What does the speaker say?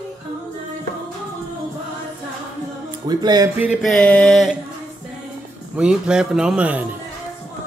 We playing pity pat. We ain't playing for no money.